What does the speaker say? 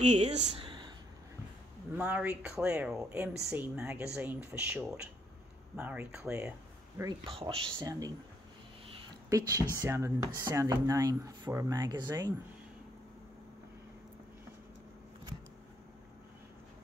Is Marie Claire, or MC Magazine for short. Marie Claire. Very posh sounding, bitchy sounding name for a magazine.